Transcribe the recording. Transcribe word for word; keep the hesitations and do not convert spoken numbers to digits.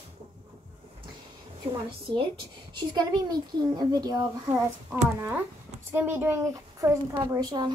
If you want to see it. She's going to be making a video of her as Anna. She's going to be doing a Frozen collaboration on